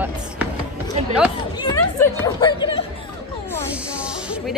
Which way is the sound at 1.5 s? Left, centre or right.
Centre.